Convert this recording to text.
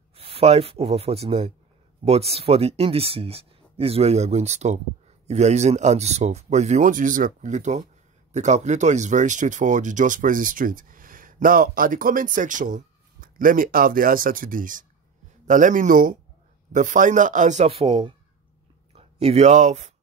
5 over 49. But for the indices, this is where you are going to stop if you are using hand to solve. But if you want to use the calculator, the calculator is very straightforward. You just press it straight. Now, at the comment section, let me have the answer to this. Now, let me know the final answer for if you have.